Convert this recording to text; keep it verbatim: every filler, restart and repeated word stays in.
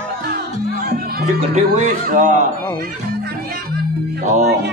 Sing gede wis. Oh.